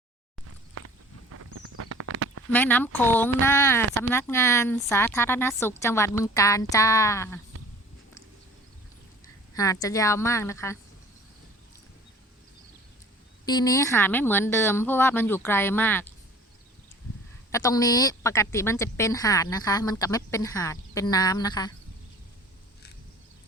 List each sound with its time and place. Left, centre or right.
1.3 s a sound: right
2.5 s a woman's voice: centre
9.6 s a woman's voice: centre
13.4 s a woman's voice: centre
17.5 s a woman's voice: centre